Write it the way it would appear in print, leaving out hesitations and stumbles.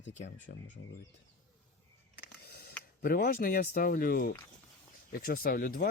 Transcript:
Таке, що можемо ловити. Переважно я ставлю, якщо ставлю два.